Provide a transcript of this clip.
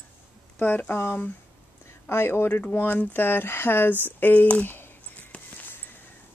But I ordered one that has a